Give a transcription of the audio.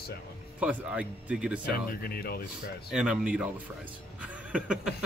Salad. Plus, I did get a salad. And you're going to eat all these fries. And I'm going to eat all the fries.